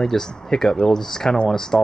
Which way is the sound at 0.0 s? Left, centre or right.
Centre.